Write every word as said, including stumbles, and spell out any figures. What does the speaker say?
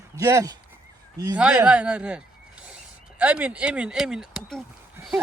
Gel. İzle. Hayır hayır hayır hayır. Emin emin emin. Dur.